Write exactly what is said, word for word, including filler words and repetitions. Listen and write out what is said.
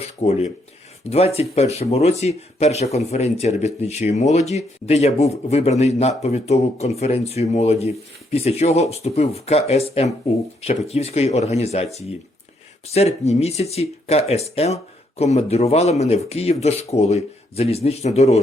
Школі. В двадцять першому році перша конференція робітничої молоді, де я був вибраний на повітову конференцію молоді, після чого вступив в К С М У Шепетівської організації. В серпні місяці К С М командирувала мене в Київ до школи залізнично-дорожньої.